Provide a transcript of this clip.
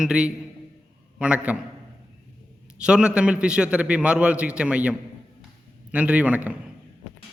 நன்றி, வணக்கம். சொர்ண தமிழ் பிசியோதெரபி மறுவாழ்வு சிகிச்சை மையம். நன்றி, வணக்கம்.